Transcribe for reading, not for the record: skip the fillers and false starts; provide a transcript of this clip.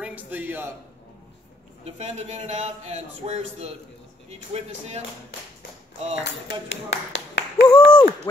Brings the defendant in and out and swears each witness in. Woohoo!